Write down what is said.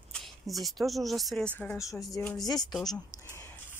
Здесь тоже уже срез хорошо сделан. Здесь тоже.